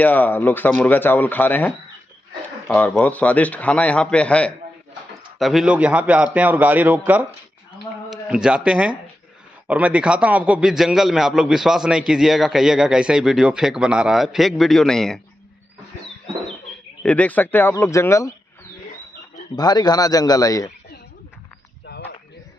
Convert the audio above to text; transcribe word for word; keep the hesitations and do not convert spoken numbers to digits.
लोग सब मुर्गा चावल खा रहे हैं और बहुत स्वादिष्ट खाना यहाँ पे है, तभी लोग यहाँ पे आते हैं और गाड़ी रोककर जाते हैं। और मैं दिखाता हूँ आपको बीच जंगल में, आप लोग विश्वास नहीं कीजिएगा, कहिएगा कैसे ही वीडियो फेक बना रहा है, फेक वीडियो नहीं है। ये देख सकते हैं आप लोग जंगल, भारी घना जंगल है ये।